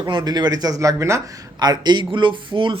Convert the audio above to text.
কোনো delivery charge লাগবে না। আর এইগুলো ফুল।